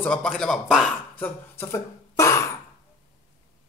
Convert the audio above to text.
Ça va parler là-bas. Bah, ça fait bah.